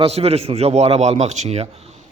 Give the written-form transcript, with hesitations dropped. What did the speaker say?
Parası veriyorsunuz ya bu araba almak için ya.